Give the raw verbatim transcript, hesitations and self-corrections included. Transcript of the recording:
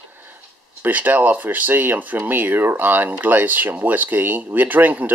Bestelle für Sie und für mir ein Gläschen Whisky. Wir trinken.